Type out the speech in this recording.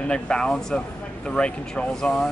And the balance of the right controls on.